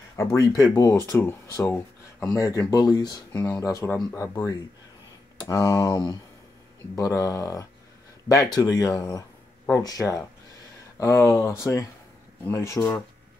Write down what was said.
I breed pit bulls too, so American bullies, you know, that's what I breed. But back to the Rothschild. See, make sure.